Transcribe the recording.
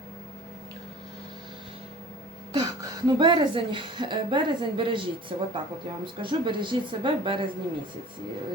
Так, ну березень, бережіться, отак от я вам скажу, бережіть себе в березні місяці.